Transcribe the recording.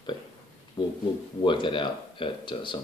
But we'll work that out at some